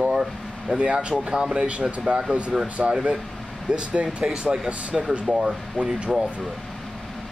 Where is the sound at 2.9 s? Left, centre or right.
Right.